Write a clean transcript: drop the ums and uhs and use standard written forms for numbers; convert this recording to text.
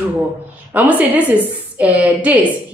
Hɔ. Na wɔn sɛ this is this.